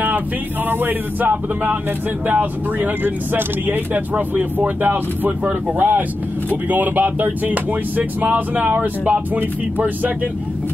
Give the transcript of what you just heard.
Feet on our way to the top of the mountain at 10,378. That's roughly a 4,000 foot vertical rise. We'll be going about 13.6 miles an hour. It's about 20 feet per second.